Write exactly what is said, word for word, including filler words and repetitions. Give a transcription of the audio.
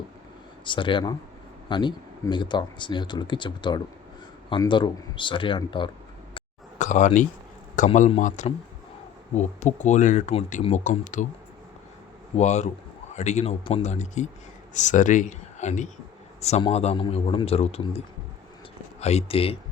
సరేనా అని మిగతా స్నేహితులకి చెబుతాడు. అందరూ సరే అంటారు. కానీ కమల్ మాత్రం ఒప్పుకోలేనటువంటి ముఖంతో వారు అడిగిన ఒప్పందానికి సరే అని సమాధానం ఇవ్వడం జరుగుతుంది. అయితే.